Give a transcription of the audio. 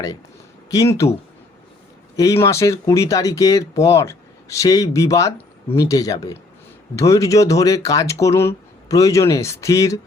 কিন্তু এই মাসের 20 তারিখের পর সেই বিবাদ মিটে যাবে। ধৈর্য ধরে কাজ করুন, প্রয়োজনে স্থির।